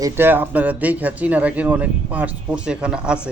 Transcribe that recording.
এটা আপনারা দেখে চিনা রাখেন, অনেক পার্টস পড়ছে এখানে আছে।